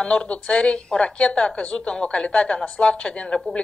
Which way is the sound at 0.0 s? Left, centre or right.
Left.